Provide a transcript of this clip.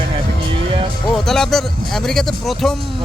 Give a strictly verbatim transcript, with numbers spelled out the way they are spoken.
Happy New Year. ও, তাহলে আপনার আমেরিকাতে প্রথম।